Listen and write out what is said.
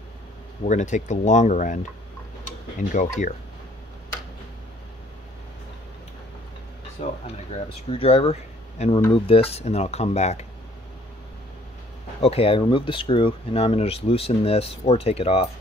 We're going to take the longer end and go here. So I'm going to grab a screwdriver and remove this, and then I'll come back. Okay, I removed the screw, and now I'm going to just loosen this or take it off.